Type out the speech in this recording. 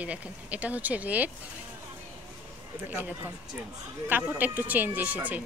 দেখেন, এটা হচ্ছে রেড, এরকম কাপড়টা একটু চেঞ্জ এসেছে।